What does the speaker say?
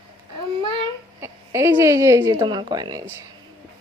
আমার। এই যে, এই যে, এই যে তোমার কয়েন, এই যে।